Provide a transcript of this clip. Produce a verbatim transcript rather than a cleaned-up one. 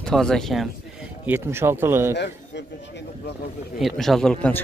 Toza ekan. yetmish oltilik. yetmish oltilikdan.